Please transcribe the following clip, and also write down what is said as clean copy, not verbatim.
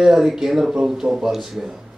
అది కేంద్ర ప్రభుత్వం పాలసీ కదా.